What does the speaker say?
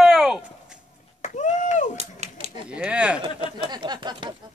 World! Woo! Yeah.